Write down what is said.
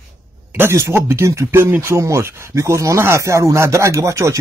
That is what begin to pain me so much, because na ọ naghị afịa arụ na drag gba chọọchị.